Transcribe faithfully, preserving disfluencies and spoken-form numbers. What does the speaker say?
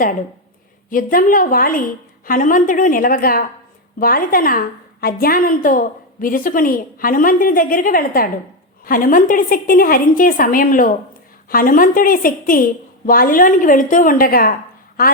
యుద్ధంలో వాలి హనుమంతుడు నిలవగా వాలి తన అధ్యానంతో విరుసుకుని హనుమంతుని దగ్గరకు వెళతాడు. హనుమంతుడి శక్తిని హరించే సమయంలో హనుమంతుడి శక్తి వాలిలోనికి వెళుతూ ఉండగా ఆ.